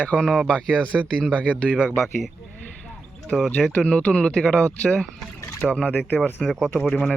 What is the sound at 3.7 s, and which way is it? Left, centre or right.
Speech, left.